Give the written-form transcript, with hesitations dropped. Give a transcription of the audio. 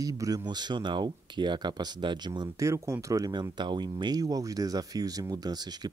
Equilíbrio emocional, que é a capacidade de manter o controle mental em meio aos desafios e mudanças que